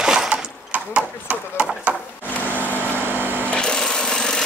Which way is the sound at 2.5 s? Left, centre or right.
Left.